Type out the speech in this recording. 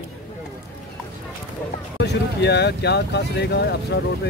शुरू किया है, क्या खास रहेगा अप्सरा रोड पे?